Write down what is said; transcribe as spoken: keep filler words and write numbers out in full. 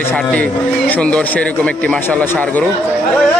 ষাঁড়টি সুন্দর সেরকম একটি মাশাআল্লাহ ষাঁড় গরু।